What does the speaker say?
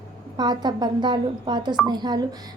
పాత బంధాలు, పాత స్నేహాలు.